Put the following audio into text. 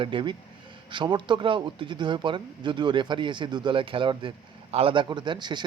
David. সমর্থকরাও উত্তেজিত হয়ে পড়েন, যদিও রেফারি এসে দুদলের খেলোয়াড়দের আলাদা করে দেন। শেষে।